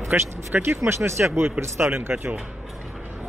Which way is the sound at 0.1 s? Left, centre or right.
Right.